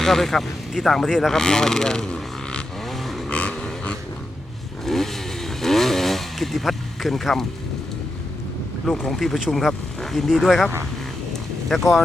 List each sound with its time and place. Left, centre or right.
0.0 s speech: centre
2.8 s a sound: centre
3.2 s a sound: centre
4.9 s motorcycle: centre
8.8 s speech: centre
11.7 s speech: centre